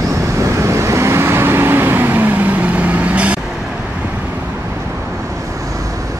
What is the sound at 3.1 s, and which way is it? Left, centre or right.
Vehicle, centre.